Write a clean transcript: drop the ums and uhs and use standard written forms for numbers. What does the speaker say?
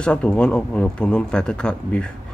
Up to one of your opponent battle card with.